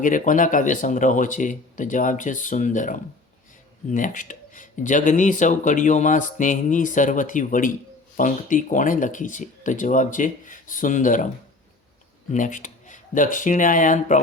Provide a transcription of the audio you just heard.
વગેરે કોના કાવ્ય સંગ્રહો છે? તો જવાબ છે સુંદરમ. નેક્સ્ટ, જગની સૌ કડીઓમાં સ્નેહની સર્વથી વડી પંક્તિ કોણે લખી છે? તો જવાબ છે સુંદરમ. નેક્સ્ટ, દક્ષિણાયન.